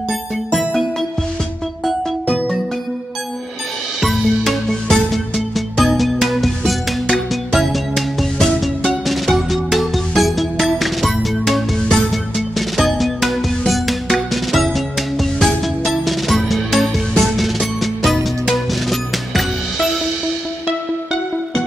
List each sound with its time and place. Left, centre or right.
2.2 s music: centre
4.0 s music: centre